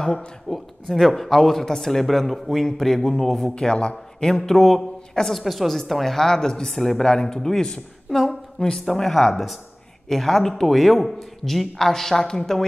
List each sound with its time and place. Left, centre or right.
0.5 s a woman's voice: centre
4.4 s a man's voice: centre
8.9 s a woman's voice: centre